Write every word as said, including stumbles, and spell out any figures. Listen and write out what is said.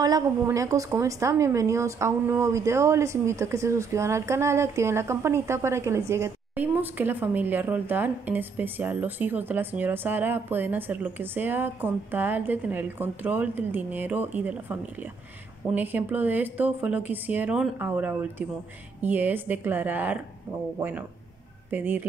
Hola compumaníacos, ¿cómo están? Bienvenidos a un nuevo video. Les invito a que se suscriban al canal y activen la campanita para que les llegue. Vimos que la familia Roldán, en especial los hijos de la señora Sara, pueden hacer lo que sea con tal de tener el control del dinero y de la familia. Un ejemplo de esto fue lo que hicieron ahora último, y es declarar, o bueno, pedir.